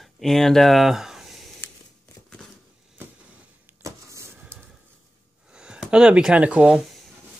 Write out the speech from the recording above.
And I thought that'd be kind of cool.